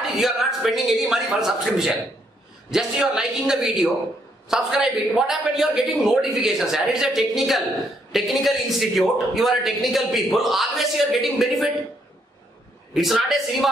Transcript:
You are not spending any money for subscription. Just you are liking the video, subscribe it. What happened? You are getting notifications. And it's a technical institute. You are a technical people. Always you are getting benefit. It's not a cinema.